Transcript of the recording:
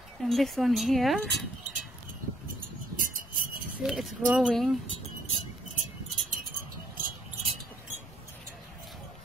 And this one here, see, it's growing.